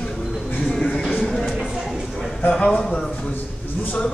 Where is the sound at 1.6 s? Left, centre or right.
Centre.